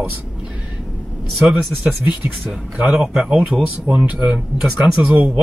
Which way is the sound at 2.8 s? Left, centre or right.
Centre.